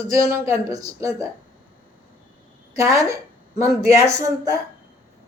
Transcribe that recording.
ఉజ్జీవనం కనిపించట్లేదా? కానీ మన ధ్యాస అంతా.